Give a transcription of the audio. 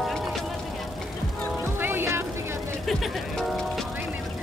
No, you have to get it. Okay, may.